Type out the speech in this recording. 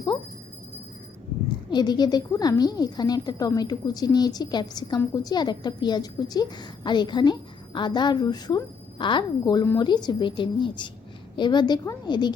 এদিকে দেখুন আমি এখানে একটা টমেটো কুচি নিয়েছি, ক্যাপসিকাম কুচি আর একটা পেঁয়াজ কুচি, আর এখানে আদা রসুন আর গোলমরিচ বেটে নিয়েছি। এবার দেখুন এদিকে।